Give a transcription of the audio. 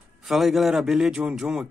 Fala aí, galera, beleza? John John.